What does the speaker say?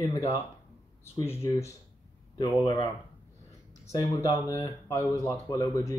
In the gap, squeeze your juice, do it all the way around. Same with down there, I always like to put a little bit of juice.